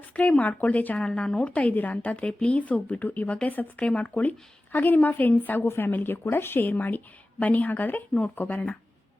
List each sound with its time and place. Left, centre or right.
0.1 s a woman's voice: left
0.9 s a woman's voice: left
3.8 s a woman's voice: left
4.0 s a woman's voice: left
6.3 s a woman's voice: left
7.3 s a woman's voice: left